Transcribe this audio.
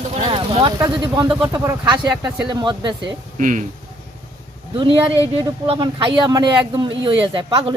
হ্যাঁ, মদটা যদি বন্ধ করতে পারো, খাসে একটা ছেলে মদ বেচে, দুনিয়ার এই পোলাপান খাইয়া মানে একদম ই হয়ে যায়, পাগল।